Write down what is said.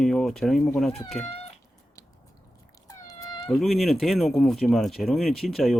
요 재롱이 먹고 나 줄게. 얼룩이 니는 대놓고 먹지만 재롱이는 진짜 요.